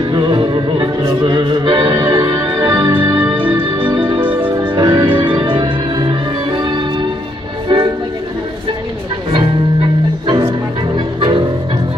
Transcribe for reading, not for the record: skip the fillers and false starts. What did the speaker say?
Otra vez.